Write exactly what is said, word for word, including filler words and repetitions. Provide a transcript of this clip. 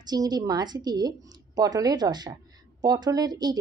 চিংড়ি মাছ দিয়ে পটলের রসা। পটলের এই।